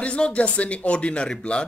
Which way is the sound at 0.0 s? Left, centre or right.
Left.